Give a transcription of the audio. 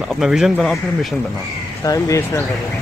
अपना विजन बनाओ, फिर मिशन बनाओ, टाइम वेस्ट ना करो।